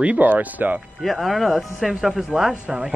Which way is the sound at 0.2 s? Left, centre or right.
Right.